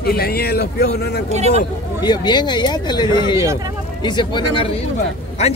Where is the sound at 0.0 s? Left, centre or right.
Left.